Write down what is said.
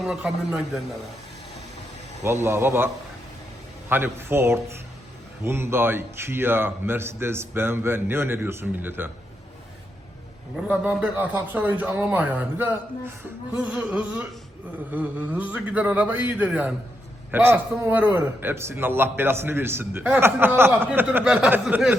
Kamyonla gidenlere. Vallahi baba, hani Ford, Hyundai, Kia, Mercedes, BMW ne öneriyorsun millete? Vallahi ben pek taksi hiç anlamam yani de. Hızlı hızlı hızlı giden araba iyidir yani. Bastım var öyle. Hepsinin Allah belasını versin diyor. Hepsini Allah götür belasını.